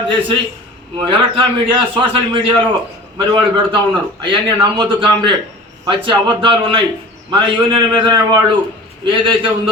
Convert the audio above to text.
చేసి electronic media, social మీడియాలో మరి వాళ్ళు పెడతా ఉన్నారు. అవన్నీ నమ్మొద్దు కామ్రేడ్, పచ్చి అబద్ధాలు ఉన్నాయి. మన యూనియన్ మీదనే వాళ్ళు ఏదైతే ఉందో.